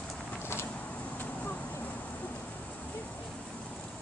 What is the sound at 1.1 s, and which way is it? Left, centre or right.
Vehicle, left.